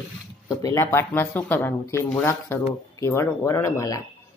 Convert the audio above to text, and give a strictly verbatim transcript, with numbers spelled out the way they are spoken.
તો પહેલા પાઠમાં શું કરવાનું છે? મૂળાક્ષરો કે વર્ણ વર્ણમાલા.